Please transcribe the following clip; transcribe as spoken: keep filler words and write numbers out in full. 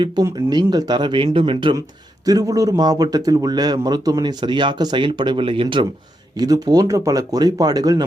நீங்கள் தர வேண்டும் என்றும், திருவள்ளூர் மாவட்டத்தில் உள்ள மருத்துவமனை சரியாக செயல்படவில்லை என்றும், இது போன்ற பல குறைபாடுகள்.